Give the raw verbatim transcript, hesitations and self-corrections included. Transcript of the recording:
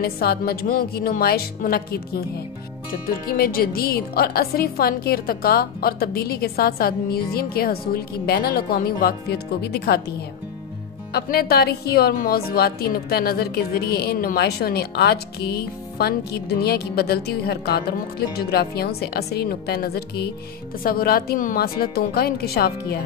ने सात मजमुओं की नुमाइश मुनअकिद की हैं, जो तुर्की में जदीद और असरी फ़न के इर्तका और तब्दीली के साथ साथ म्यूज़ियम के हसूल की बैनुल अक़वामी वाकफियत को भी दिखाती हैं। अपने तारीखी और मौज़ूआती नुक्ता नज़र के ज़रिए इन नुमाइशों ने आज की फ़न की दुनिया की बदलती हुई हरकत और मुख्तलिफ जोग्राफियाओं से असरी नुक्ता नज़र की तसव्वुराती मुमासलतों का इंकशाफ किया है।